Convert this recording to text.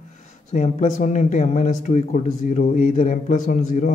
So m plus 1 into m minus 2 equal to 0, either m plus 1 0.